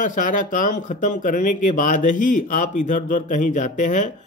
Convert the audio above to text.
सारा काम खत्म करने के बाद ही आप इधर उधर कहीं जाते हैं।